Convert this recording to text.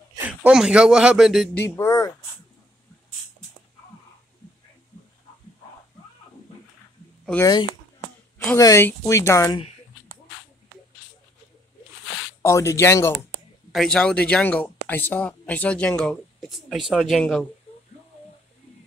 Oh my god, what happened to the bird? Okay. Okay, we done. Oh, the Django. I saw the Django. I saw Django. I saw Django.